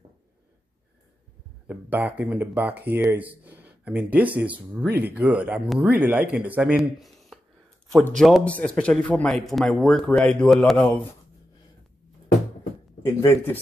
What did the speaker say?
The back, even the back here is, I mean, this is really good. I'm really liking this. I mean, for jobs, especially for my work where I do a lot of inventive